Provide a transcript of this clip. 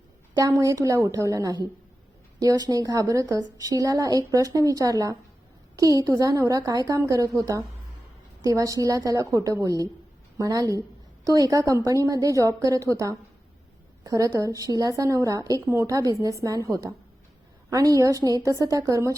त्यामुळे तुला उठवलं नाही. यशने घाबरतच शीलाला एक प्रश्न विचारला की तुझा नवरा काय काम करत होता? तेव्हा शीला त्याला खोटं बोलली, म्हणाली तो एका कंपनीमध्ये जॉब करत होता. खरं तर शीलाचा नवरा एक मोठा बिझनेसमॅन होता आणि यशने तसं त्या कर्मचारी.